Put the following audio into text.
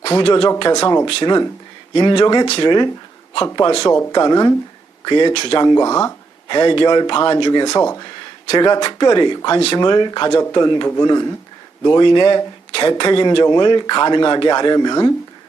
구조적 개선 없이는 임종의 질을 확보할 수 없다는 그의 주장과 해결 방안 중에서 제가 특별히 관심을 가졌던 부분은 노인의 재택임종을 가능하게 하려면